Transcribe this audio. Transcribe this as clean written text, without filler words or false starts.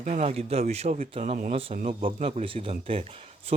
ಮಗ್ನನಾಗಿದ್ದ ವಿಶ್ವಾಮಿತ್ರನ ಮನಸ್ಸನ್ನು ಭಗ್ನಗೊಳಿಸಿದಂತೆ.